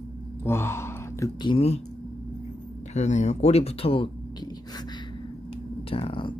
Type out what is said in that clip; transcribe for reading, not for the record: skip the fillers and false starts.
와, 느낌이 다르네요. 꼬리 붙어보기. 자.